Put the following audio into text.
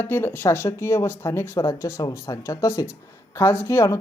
शासकीय व स्थानिक स्वराज्य संस्थांच्या तसेच खाजगी.